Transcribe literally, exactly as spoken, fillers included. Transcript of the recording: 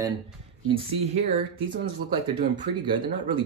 And you can see here, these ones look like they're doing pretty good. They're not really